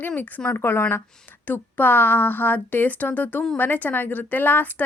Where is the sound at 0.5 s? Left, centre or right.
Left.